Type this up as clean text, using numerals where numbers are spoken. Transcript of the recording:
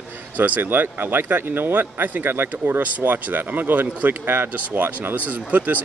So I say, I like that, you know what? I think I'd like to order a swatch of that. I'm gonna go ahead and click add to swatch. Now this is put this